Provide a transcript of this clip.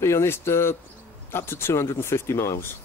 Be honest, up to 250 miles.